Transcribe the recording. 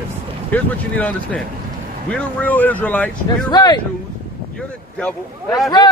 Here's what you need to understand. We the real Israelites. We the real Jews. You're the devil. That's right.